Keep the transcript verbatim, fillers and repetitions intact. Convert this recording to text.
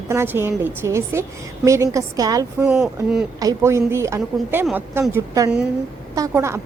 చేయండి. చేసి మీరు ఇంకా స్కాల్ఫ్ అయిపోయింది అనుకుంటే మొత్తం జుట్టు అంతా కూడా.